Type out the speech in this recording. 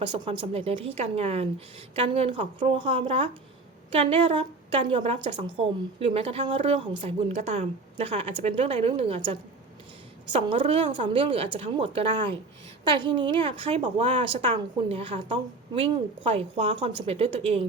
ประสบความสำเร็จในที่การงาน การเงินครอบครัวความรัก การได้รับการยอมรับจากสังคม หรือแม้กระทั่งเรื่องของสายบุญก็ตามนะคะ อาจจะเป็นเรื่องใดเรื่องหนึ่งอาจจะ สองเรื่องสามเรื่องหรืออาจจะทั้งหมดก็ได้ แต่ทีนี้เนี่ยไพ่บอกว่าชะตาของคุณเนี่ยค่ะต้องวิ่งไขว่คว้าความสำเร็จด้วยตัวเอง